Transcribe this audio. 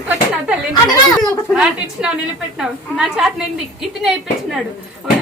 వచ్చినావు తల్లి, మాట ఇచ్చినావు, నిలబెట్టినావు. నా చేత నింది ఇతనే ఇప్పించినాడు.